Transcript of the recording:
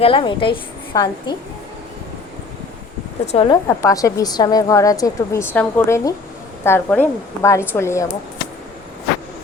গেলাম, এটাই শান্তি। তো চলো, আর পাশে বিশ্রামের ঘর আছে, একটু বিশ্রাম করে নিই, তারপরে বাড়ি চলে যাব।